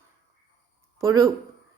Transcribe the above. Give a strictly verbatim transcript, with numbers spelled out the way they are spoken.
പുഴു.